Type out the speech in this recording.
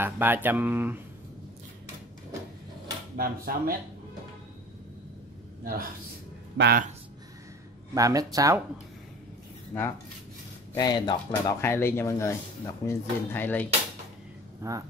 336 m, 3 m 6 đó. Cái đọt là đọt 2 ly nha mọi người, đọt nguyên zin 2 ly đó.